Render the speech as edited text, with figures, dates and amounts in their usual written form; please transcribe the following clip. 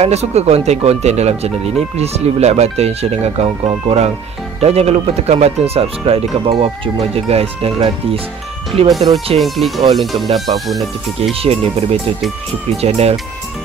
Anda suka konten-konten dalam channel ini, please leave like button, share dengan kawan-kawan korang. Dan jangan lupa tekan button subscribe dekat bawah, percuma je guys dan gratis. Klik button loceng, klik all untuk mendapat full notification daripada Beto Syukri channel.